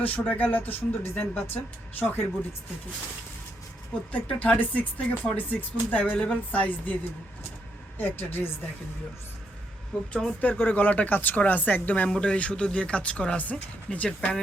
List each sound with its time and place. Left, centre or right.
0.0 s speech: left
4.1 s speech: left
6.1 s speech: centre
9.9 s speech: left